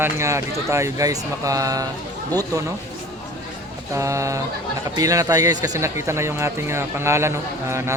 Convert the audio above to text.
Nga dito tayo guys makaboto, no? At nakapila na tayo guys kasi nakita na yung ating pangalan, no?